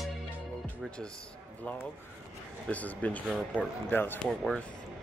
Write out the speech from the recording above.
Road to Riches vlog. This is Benjamin reporting from Dallas, Fort Worth.